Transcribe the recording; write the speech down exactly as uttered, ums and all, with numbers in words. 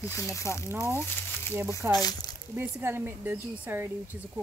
It in the pot now. Yeah, because we basically made the juice already, which is a